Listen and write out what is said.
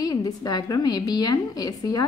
In this diagram, AB and AC are